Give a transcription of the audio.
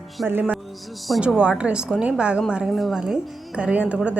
మళ్ళీ కొంచెం వాటర్ వేసుకొని బాగా మరగనివ్వాలి. కర్రీ అంతా కూడా.